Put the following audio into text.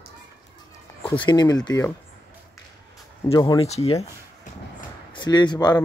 खुशी नहीं मिलती अब जो होनी चाहिए। इसलिए इस बार।